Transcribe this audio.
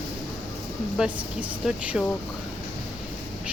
Без кісточок.